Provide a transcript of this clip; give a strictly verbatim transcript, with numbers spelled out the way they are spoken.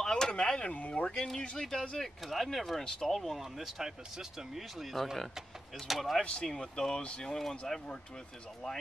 I would imagine Morgan usually does it because I've never installed one on this type of system. Usually is Okay. what, is what I've seen with those. The only ones I've worked with is a line.